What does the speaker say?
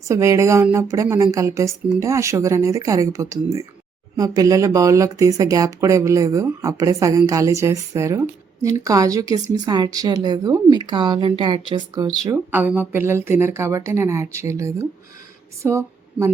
So వేడిగా ఉన్నప్పుడే మనం కలిపేసుకుంటే ఆ షుగర్ అనేది కరిగిపోతుంది. మా పిల్లలు బౌల్లోకి తీసే గ్యాప్ కూడా ఇవ్వలేదు, అప్పుడే సగం ఖాళీ చేస్తారు. నేను కాజు కిస్మిస్ యాడ్ చేయలేదు, మీకు కావాలంటే యాడ్ చేసుకోవచ్చు. అవి మా పిల్లలు తినరు కాబట్టి నేను యాడ్ చేయలేదు. సో మన